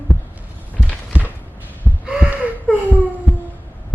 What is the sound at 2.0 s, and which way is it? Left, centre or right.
Gasp, centre.